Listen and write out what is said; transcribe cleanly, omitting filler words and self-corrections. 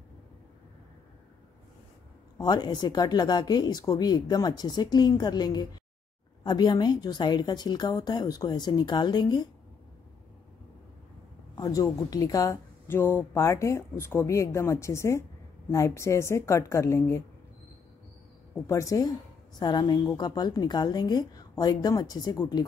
और ऐसे कट लगा के इसको भी एकदम अच्छे से क्लीन कर लेंगे। अभी हमें जो साइड का छिलका होता है उसको ऐसे निकाल देंगे और जो गुठली का जो पार्ट है उसको भी एकदम अच्छे से नाइफ से ऐसे कट कर लेंगे। ऊपर से सारा मैंगो का पल्प निकाल देंगे और एकदम अच्छे से गुठली।